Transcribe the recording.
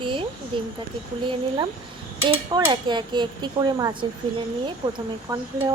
দিয়ে ডিমটাকে গুলিয়ে নিলাম। এরপর একে একে একটি করে মাছের ফিলে নিয়ে প্রথমে কর্নফ্লাওয়ার।